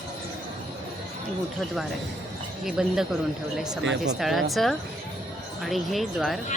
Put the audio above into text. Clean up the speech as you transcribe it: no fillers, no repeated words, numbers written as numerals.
हे मोठं द्वार आहे, हे बंद करून ठेवलं आहे समाधीस्थळाचं आणि हे द्वार.